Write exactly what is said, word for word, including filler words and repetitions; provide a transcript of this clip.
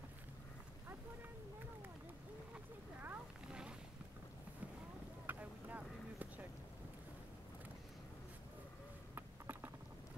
I put her in the middle one. Did anyone take her out? No. Oh, I would not remove a chick.